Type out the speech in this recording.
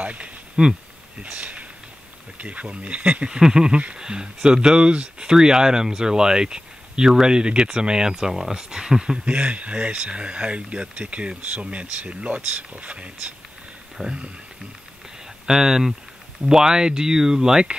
Bag. It's okay for me. So those three items are like, you're ready to get some ants almost. Yeah, yes, I got take some ants, lots of ants. Perfect. And why do you like